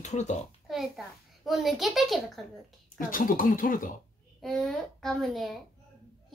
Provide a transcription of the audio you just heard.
取れた？取れた。もう抜けたけど、髪の毛。ちゃんとガム取れた？うん、ガムね。